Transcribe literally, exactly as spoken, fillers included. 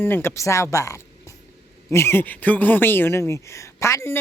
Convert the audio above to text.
หนึ่งกับเศร้าบาท นี่ ทุกหูหิวหนึ่งนี่พัน